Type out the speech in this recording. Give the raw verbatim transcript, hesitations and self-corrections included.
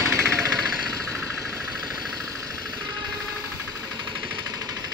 (no speech)